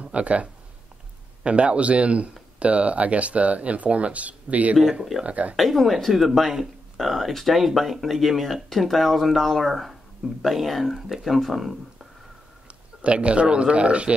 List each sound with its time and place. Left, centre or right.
0.0 s speech: right
5.6 s speech: centre
12.6 s speech: right